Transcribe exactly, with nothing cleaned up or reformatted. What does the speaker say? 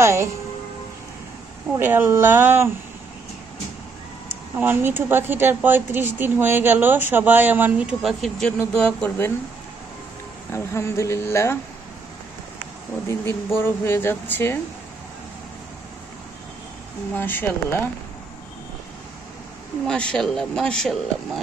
ওরে আল্লাহ, আমার মিঠু পাখিটার পঁয়ত্রিশ দিন হয়ে গেল। সবাই আমার মিঠু পাখির জন্য দোয়া করবেন। আলহামদুলিল্লাহ, ও দিন দিন বড় হয়ে যাচ্ছে। মাশাল্লাহ মাশাল্লাহ মাশাল্লাহ।